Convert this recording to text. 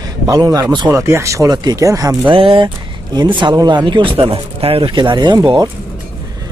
Balonlarimiz holati yaxshi holatda ekan hamda endi salonlarni ko'rsataman. Tonirovkalari ham bor.